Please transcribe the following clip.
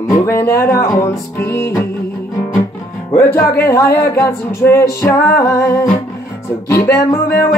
Moving at our own speed. We're talking higher concentration, so keep it moving.